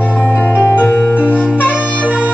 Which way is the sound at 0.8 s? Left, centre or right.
Left.